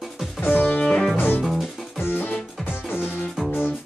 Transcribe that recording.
(no speech)